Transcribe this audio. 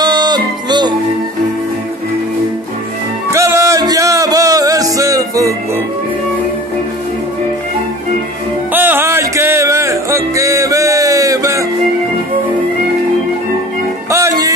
Kalandjába összefogva. Ahány kéve a kévébe, annyi.